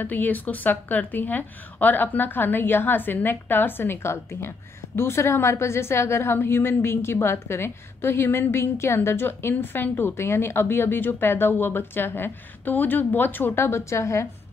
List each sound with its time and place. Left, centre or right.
0.0 s a woman's voice: left